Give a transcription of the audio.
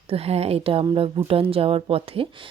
তো হ্যাঁ, এটা আমরা ভুটান যাওয়ার পথে।